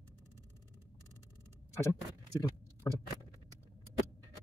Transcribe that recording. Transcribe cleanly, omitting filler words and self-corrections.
See if we can.